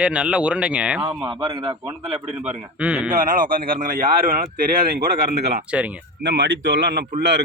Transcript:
நல்ல உருண்டைங்க. ஆமா பாருங்க, குணத்துல எப்படின்னு பாருங்க. எங்க வேணாலும் உட்காந்து கறந்துக்கலாம், யாரு வேணாலும் தெரியாதவங்க கூட கறந்துக்கலாம். சரிங்க. இன்னும் மடித்தோல்லாம் இன்னும் புல்லா.